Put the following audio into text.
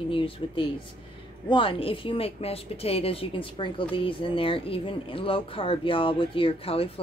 Use with these. One, if you make mashed potatoes, you can sprinkle these in there, even in low carb, y'all, with your cauliflower.